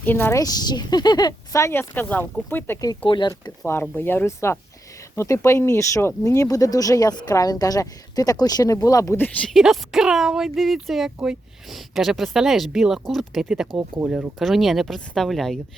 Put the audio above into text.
І нарешті Саня сказав: "Купи такий колір фарби". Я говорю: "Са, ну ти пойми, що мені буде дуже яскраво". Він каже: "Ти такою ще не була, будеш яскравою, дивіться який". Каже: "Представляєш, біла куртка і ти такого кольору". Кажу: "Ні, не представляю".